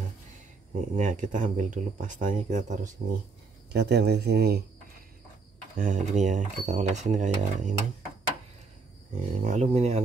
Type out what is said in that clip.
Nah, kita ambil dulu pastanya, kita taruh sini. Lihat yang di sini. Nah, gini ya, kita olesin kayak ini. Ini maklum ini.